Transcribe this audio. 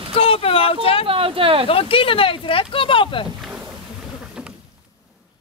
Kom op, hè, Wouter. Kom op, Wouter. Nog een kilometer, hè? Kom op, hè.